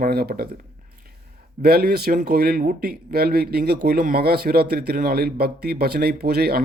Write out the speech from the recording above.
வழங்கப்பட்டது. வேள்வி சிவன் கோயிலில் ஊட்டி வேள்வி லிங்க கோயிலும் மகா சிவராத்திரி திருநாளில் பக்தி, பஜனை, பூஜை,